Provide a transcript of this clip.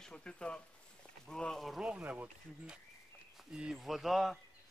Вот это было ровное вот, и вода.